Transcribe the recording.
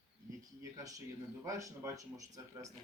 Яка ще є недовершена. Бачимо, що ця хресна.